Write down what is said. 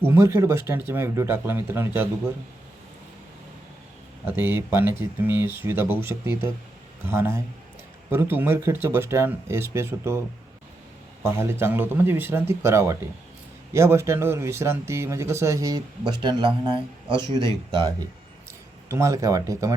उमरखेड बसस्टँडचे मी video टाकला मित्रांनो याच्या अगोदर. आता हे पाण्याची तुम्ही सुविधा बघू शकता, इथं घाण आहे, परंतु उमरखेडचं bus stand space होतो, पाहायला चांगलं होतं, म्हणजे विश्रांती करा वाटे. या बसस्टँडवर विश्रांती म्हणजे कसं, हे बसस्टँड लहान आहे, असुविधायुक्त आहे. तुम्हाला काय वाटते कमेंट.